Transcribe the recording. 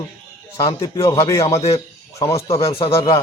শান্তিপ্রিয়ভাবেই আমাদের সমস্ত ব্যবসাদাররা।